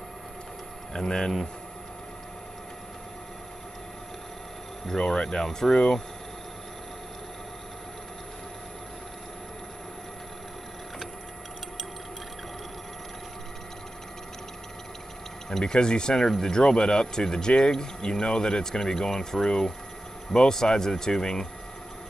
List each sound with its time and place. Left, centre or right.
0.9 s speech: centre
4.8 s speech: centre
15.5 s speech: centre